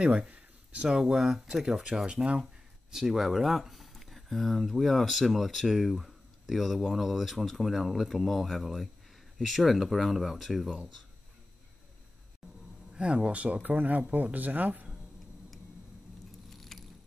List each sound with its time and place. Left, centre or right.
0.0 s speech: right
2.0 s speech: centre
2.9 s speech: centre
12.9 s speech: right
16.5 s a sound: centre